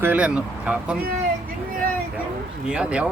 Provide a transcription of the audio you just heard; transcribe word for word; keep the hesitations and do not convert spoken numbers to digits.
เคยเล่น ครับ คน แถวเหนือแถว